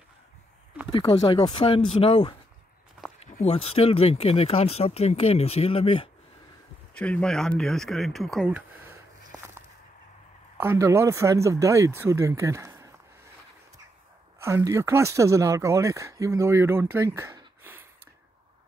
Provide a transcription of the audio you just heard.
Because I got friends now who are still drinking, they can't stop drinking, you see. Let me change my hand here, it's getting too cold. And a lot of friends have died through drinking. And you're classed as an alcoholic, even though you don't drink.